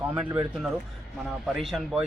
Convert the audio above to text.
కామెంట్లు పెడుతున్నారు మన పరేషాన్ బాయ్స్.